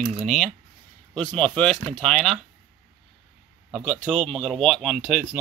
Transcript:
Things in here. This is my first container. I've got two of them. I've got a white one too. It's